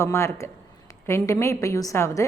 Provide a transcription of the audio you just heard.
இருக்குது. ரெண்டுமே இப்போ யூஸ் ஆகுது.